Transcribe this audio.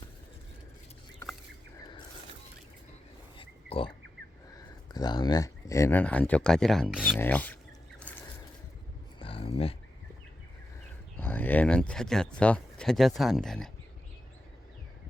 있고, 그 다음에 얘는 안쪽까지는 안 되네요. 그 다음에 얘는 쳐져서 안 되네.